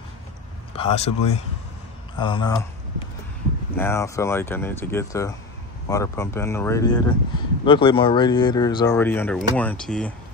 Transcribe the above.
Possibly. I don't know. Now I feel like I need to get the water pump in the radiator. Luckily, my radiator is already under warranty.